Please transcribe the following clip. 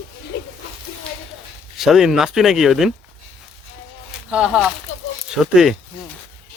স্বাধীন নাচবি নাকি ওই দিন? হ্যাঁ হ্যাঁ। সত্যি?